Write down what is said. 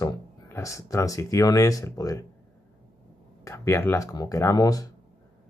Son las transiciones, el poder cambiarlas como queramos.